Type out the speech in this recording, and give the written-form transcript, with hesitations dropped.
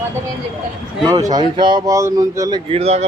నువ్వు శంషాబాద్ నుంచి వెళ్ళి గీడి దాకా.